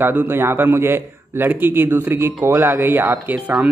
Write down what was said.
दूँ तो यहाँ पर मुझे लड़की की दूसरी की कॉल आ गई आपके सामने।